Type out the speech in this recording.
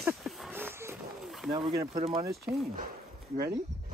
Now we're going to put him on his chain. You ready?